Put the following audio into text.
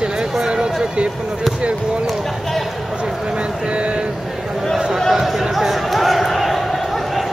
Tiene que coger el otro equipo, no sé si es gol o simplemente cuando la sacan tiene que.